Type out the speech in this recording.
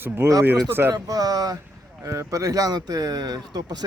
Особливий Та просто рецепт. треба переглянути, хто пасе.